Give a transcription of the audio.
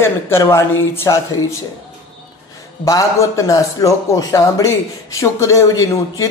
કરવાની ઈચ્છા થઈ છે. ભાગવતના શ્લોકો સાંભળી શુકદેવજીનું ચિત્ત